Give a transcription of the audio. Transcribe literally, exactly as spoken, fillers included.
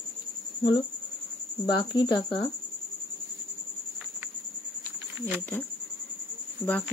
হলো। বাকি টাকা, এটা বাকি।